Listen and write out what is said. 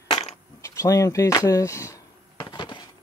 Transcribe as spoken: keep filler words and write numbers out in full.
Playing pieces.